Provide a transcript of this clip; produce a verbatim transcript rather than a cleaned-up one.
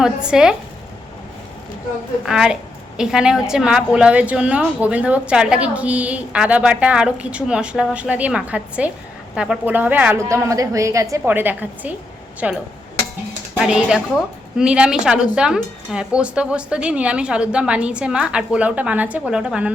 হচ্ছে। আর এখানে হচ্ছে মা পোলাওয়ের জন্য গোবিন্দভোগ চালটাকে ঘি, আদা বাটা, আরও কিছু মশলা ফসলা দিয়ে মাখাচ্ছে। তারপর পোলাও হবে। আর আলুর দম আমাদের হয়ে গেছে, পরে দেখাচ্ছি, চলো। আর এই দেখো নিরামিষ আলুর দম, হ্যাঁ পোস্ত পোস্ত দিয়ে নিরামিষ আলুর দম বানিয়েছে মা। আর পোলাওটা বানাচ্ছে, পোলাওটা বানানো।